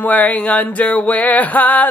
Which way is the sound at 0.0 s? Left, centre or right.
Left.